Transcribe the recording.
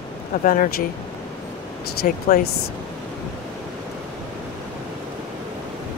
of energy to take place.